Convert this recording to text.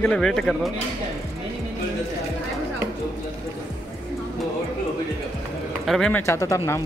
के लिए वेट कर रहा हूँ। अरे भैया मैं चाहता था आप नाम।